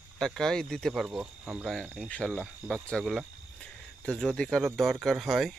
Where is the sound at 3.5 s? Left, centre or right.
Centre.